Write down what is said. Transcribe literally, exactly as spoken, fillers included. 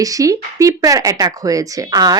বেশি পিঁপড়ার অ্যাটাক হয়েছে। আর।